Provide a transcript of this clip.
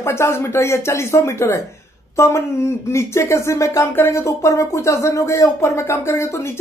50 metre या 40 metre है, तो हम नीचे के सिम में काम करेंगे तो ऊपर में कुछ आसानी होगा, या ऊपर में काम करेंगे तो नीचे।